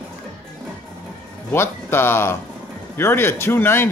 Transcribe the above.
What the? You're already at 290.